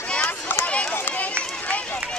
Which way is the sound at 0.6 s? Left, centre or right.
Left.